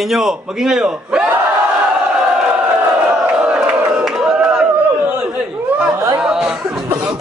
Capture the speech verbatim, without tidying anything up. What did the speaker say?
Inyo, maging kayo.